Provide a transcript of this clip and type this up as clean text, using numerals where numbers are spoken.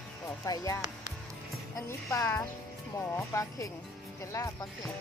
ก่อไฟย่าง อันนี้ปลาหมอปลาเข่งจะล่าปลาเข่ง